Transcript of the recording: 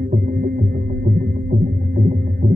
(no speech)